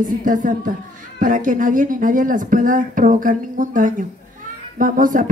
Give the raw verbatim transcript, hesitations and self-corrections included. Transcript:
Santa, para que nadie ni nadie las pueda provocar ningún daño. Vamos a